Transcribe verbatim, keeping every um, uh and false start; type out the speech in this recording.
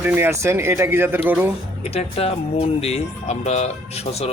নিয়ে আসছেন, এটা কি জাতের গরু? এটা একটা মুন্ডি, আমরা সচরাচর।